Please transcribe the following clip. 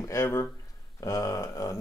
ever.